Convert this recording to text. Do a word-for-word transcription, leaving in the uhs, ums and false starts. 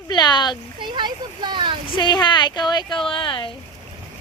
Vlog. Say hi sa vlog. Say hi. Kaway, kaway.